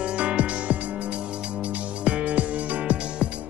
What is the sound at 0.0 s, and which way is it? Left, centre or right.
Music, right.